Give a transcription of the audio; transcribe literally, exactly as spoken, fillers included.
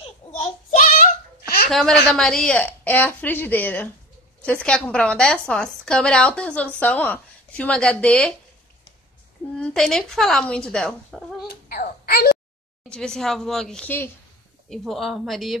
A câmera da Maria é a frigideira. Vocês querem comprar uma dessa? Ó, essa câmera é alta resolução, ó. Filma H D. Não tem nem o que falar muito dela. A gente vai encerrar o vlog aqui. E vou, ó, Maria.